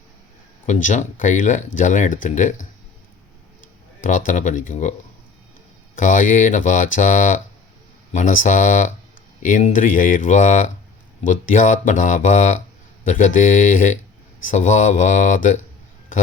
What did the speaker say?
கொஞ்சம் கையில் ஜலம் எடுத்துட்டு பிரார்த்தனை பண்ணிக்கோங்க. காயேன வாச்சா மனசா இந்திரியைர்வா புத்தியாத்மனா வா பிருகதேஹ சபாவாத்.